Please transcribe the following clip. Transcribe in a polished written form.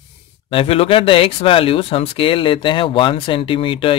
Now if you look at the x values, हम scale लेते हैं 1 centimeter.